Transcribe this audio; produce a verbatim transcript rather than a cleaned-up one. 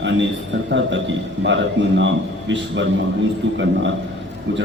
અને સ્પર્ધા થકી ભારતનું નામ વિશ્વભરમાં ગૂંજતું કરનાર. ગુજરાત.